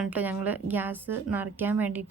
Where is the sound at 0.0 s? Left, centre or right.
Centre.